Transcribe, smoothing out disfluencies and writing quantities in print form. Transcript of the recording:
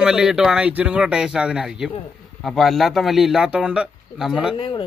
മല്ലി കിട്ടുവാണെങ്കിൽ ഇച്ചിരി കൂടെ ടേസ്റ്റ് അതിനായിരിക്കും. അപ്പൊ അല്ലാത്ത മല്ലി ഇല്ലാത്തതുകൊണ്ട് നമ്മൾ.